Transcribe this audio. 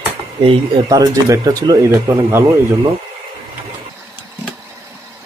এই তারের যে ব্যাগটা ছিল এই ব্যাগটা অনেক ভালো, এই জন্য।